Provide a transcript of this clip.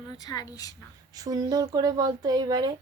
ছাড়িস না। সুন্দর করে বলতো এবারে।